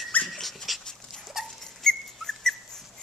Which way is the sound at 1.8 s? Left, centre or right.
Centre.